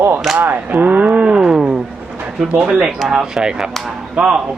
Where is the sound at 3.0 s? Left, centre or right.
Centre.